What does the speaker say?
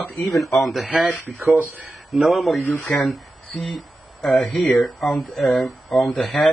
Even on the head, because normally you can see here on the head.